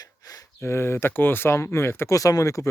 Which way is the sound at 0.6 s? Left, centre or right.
Left.